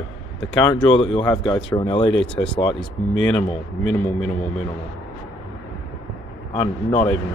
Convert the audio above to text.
The current draw that you'll have go through an LED test light is minimal, minimal, minimal, minimal. Not even